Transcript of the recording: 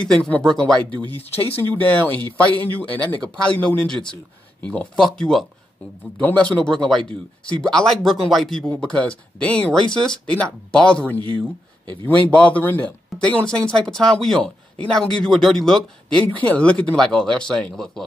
Thing from a Brooklyn white dude. He's chasing you down and he fighting you, and that nigga probably know ninjutsu. He gonna fuck you up. Don't mess with no Brooklyn white dude. See, I like Brooklyn white people because they ain't racist. They not bothering you if you ain't bothering them. They on the same type of time we on. They not gonna give you a dirty look. Then you can't look at them like, oh, they're saying, look.